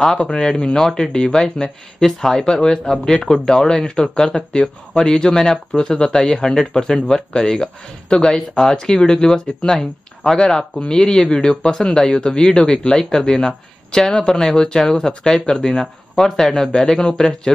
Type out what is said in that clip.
आप अपने Redmi Note 8 device में इस HyperOS update को डाउनलोड इंस्टॉल कर सकते हो और ये जो मैंने आपको प्रोसेस बताई है 100% वर्क करेगा। तो गाइस आज की वीडियो के लिए बस इतना ही। अगर आपको मेरी ये वीडियो पसंद आई हो तो वीडियो को एक लाइक कर देना, चैनल पर नए हो चैनल को सब्सक्राइब कर देना और साइड में बेल आइकन को प्रेस जरूर।